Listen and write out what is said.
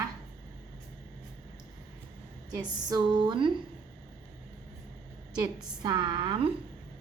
70 73